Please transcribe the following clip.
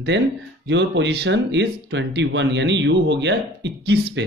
Then your position is 21, यानी U हो गया 21 पे।